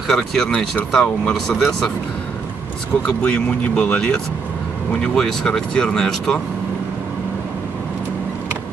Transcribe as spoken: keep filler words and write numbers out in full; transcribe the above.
Характерная черта у Мерседесов, сколько бы ему ни было лет, у него есть характерное что?